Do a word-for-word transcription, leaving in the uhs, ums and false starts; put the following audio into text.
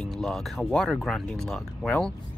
Lug, a water grinding lug. Well,